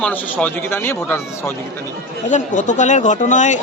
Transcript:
মানুষের সহযোগিতা নিয়ে, ভোটারদের সহযোগিতা নিয়ে। ভাইজান, গতকালের ঘটনায়।